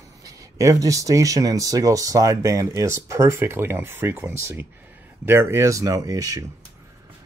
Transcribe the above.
If the station in single sideband is perfectly on frequency, there is no issue.